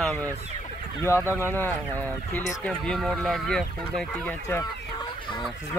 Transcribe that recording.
Bu yoqda mana kelayotgan bemorlarga qo'ldan kelgancha xizmat.